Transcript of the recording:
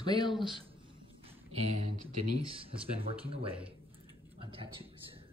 Wales, and Denise has been working away on tattoos.